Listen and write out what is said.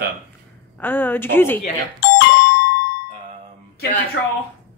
Tub. Oh, jacuzzi. Yeah. Yep. Kim Cattrall.